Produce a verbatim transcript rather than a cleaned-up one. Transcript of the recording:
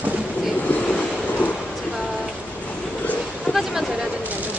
이제 제가 한 가지만 잘해야 되는 게 아니라.